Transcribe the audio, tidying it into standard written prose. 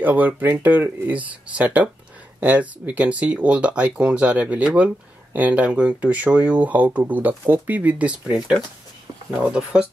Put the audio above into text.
Our printer is set up. As we can see, all the icons are available, and I'm going to show you how to do the copy with this printer. Now the first